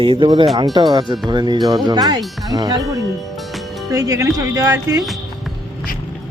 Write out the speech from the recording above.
এতে বোধহয় আংটাও আছে ধরে নিয়ে যাওয়ার জন্য। তাই আমি খেয়াল করিনি। তো এই যেখানে ছবি দেওয়া আছে।